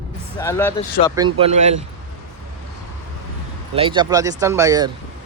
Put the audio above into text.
आलो आता शॉपिंग पनवेल. लई चपला दिसतात बाहेर.